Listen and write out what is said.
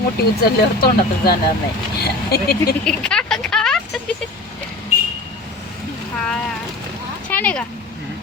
मोठी उचलल्यावर तोंडातच जाणार नाही. का का? हा, छान आहे का?